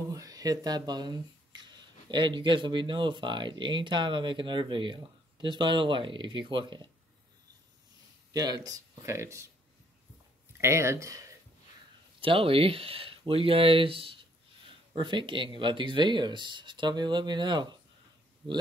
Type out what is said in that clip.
Hit that button, and you guys will be notified anytime I make another video. Just by the way, if you click it. Yeah, it's okay. And tell me what you guys were thinking about these videos. Tell me, let me know.